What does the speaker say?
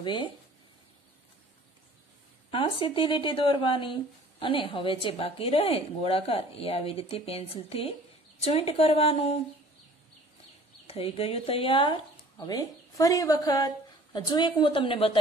હવે આ સીધી લીટી દોરવાની અને હવે જે બાકી રહે ગોળાકાર એ આવી રીતે પેન્સિલથી જોઈન્ટ કરવાનું. થઈ ગયું તૈયાર. હવે ફરી વખત હજુ એક હું તમને બતાવી.